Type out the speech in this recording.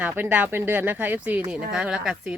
เป็นดาวเป็นเดือนนะคะ FC นี่นะคะเวลากัดสี